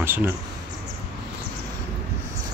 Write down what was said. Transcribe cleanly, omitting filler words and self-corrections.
Isn't it?